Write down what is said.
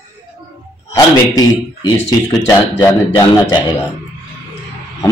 हर व्यक्ति इस चीज़ को जानना चाहेगा।